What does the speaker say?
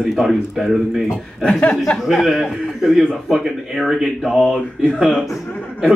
He thought he was better than me. And I didn't enjoy that because he was a fucking arrogant dog, you know. And